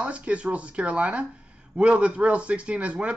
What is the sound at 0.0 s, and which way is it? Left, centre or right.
Speech, right.